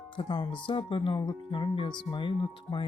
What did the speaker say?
Kanalımıza abone olup yorum yazmayı unutmayın.